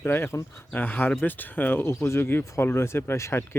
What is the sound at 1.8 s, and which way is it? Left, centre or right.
Speech, left.